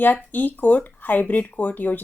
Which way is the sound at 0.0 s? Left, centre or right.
Left.